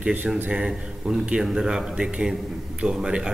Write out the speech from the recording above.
हैं उनके अंदर आप देखें तो हमारे।